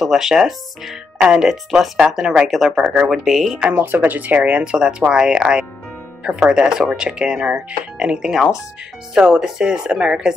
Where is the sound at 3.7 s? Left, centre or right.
Right.